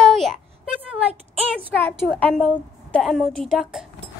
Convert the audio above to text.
So yeah, please like and subscribe to the MLG Duck.